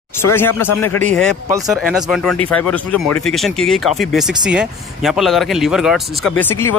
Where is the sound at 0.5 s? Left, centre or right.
Centre.